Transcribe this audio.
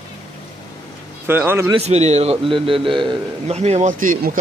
فأنا بالنسبة لي المحميه مالتي.